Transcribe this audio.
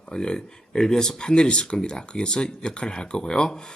LBS 판넬이 있을 겁니다. 거기서 역할을 할 거고요.